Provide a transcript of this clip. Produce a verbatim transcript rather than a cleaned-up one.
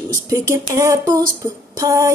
Was picking apples, papaya.